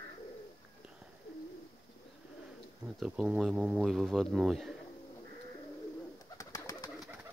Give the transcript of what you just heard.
Это, по-моему, мой выводной.